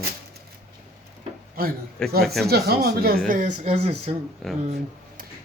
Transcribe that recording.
Aynen. Zaten Ekmek hem sıcak ama biraz ısınsın diye. da ezilsin. Evet.